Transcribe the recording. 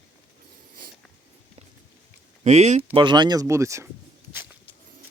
І бажання збудеться.